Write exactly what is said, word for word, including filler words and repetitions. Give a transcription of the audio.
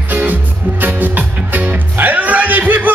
Are you ready, people?